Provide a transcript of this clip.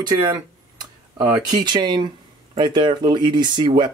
Keychain right there, little EDC weapon.